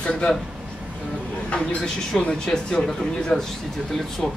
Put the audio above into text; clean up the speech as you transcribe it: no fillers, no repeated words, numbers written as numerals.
Когда незащищенная часть тела, которую нельзя защитить, это лицо.